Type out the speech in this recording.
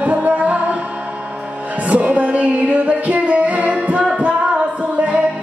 たらそばにいるだけでただそれ。